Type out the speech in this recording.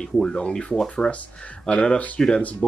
Hold down the fort for us. A lot of students.